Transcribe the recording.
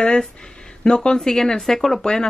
Ustedes no consiguen el seco, lo pueden